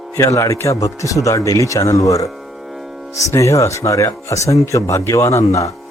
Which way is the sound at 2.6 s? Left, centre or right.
Centre.